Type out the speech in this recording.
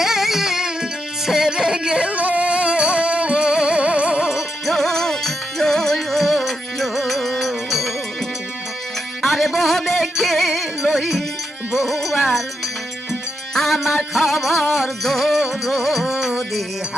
ছেড়ে গেল। আরে ববে কে লই বউয়ার আমার খবর দরদি।